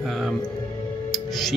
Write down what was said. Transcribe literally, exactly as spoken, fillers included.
Um, she